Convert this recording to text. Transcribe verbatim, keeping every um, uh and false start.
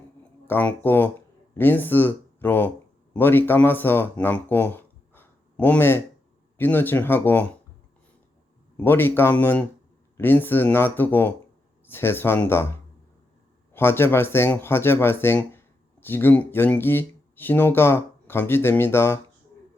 감고 린스로 머리 감아서 남고 몸에 비누칠하고 머리 감은 린스 놔두고 세수한다. 화재 발생, 화재 발생. 지금 연기 신호가 감지됩니다.